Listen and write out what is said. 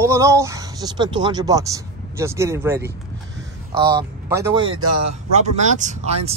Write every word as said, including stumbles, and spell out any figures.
All in all, I just spent two hundred bucks just getting ready. Um, by the way, the rubber mats I